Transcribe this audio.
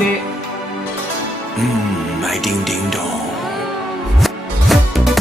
My ding ding dong.